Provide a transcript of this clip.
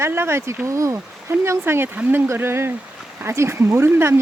잘라가지고 한 영상에 담는 거를 아직 모른답니다.